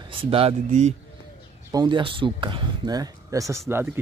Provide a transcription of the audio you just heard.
Cidade de Pão de Açúcar, né? Essa cidade que